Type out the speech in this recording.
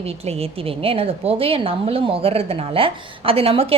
வீட்டில் ஏற்றி வைங்க. ஏன்னா அந்த புகையை நம்மளும் முகர்றதுனால அது நமக்கு.